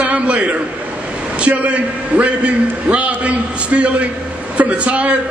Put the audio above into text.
Time later, killing, raping, robbing, stealing from the tired